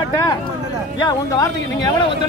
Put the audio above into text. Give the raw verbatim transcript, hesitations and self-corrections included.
ஏன் உங்க வார்த்தைக்கு நீங்க எவ்வளவு?